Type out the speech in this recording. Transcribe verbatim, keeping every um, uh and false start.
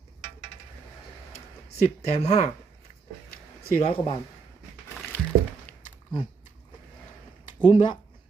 สิบแถมห้า สี่ร้อยกว่าบาท อืม คุ้มแล้ว